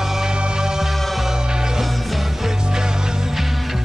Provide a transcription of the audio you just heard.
Guns of Brixton.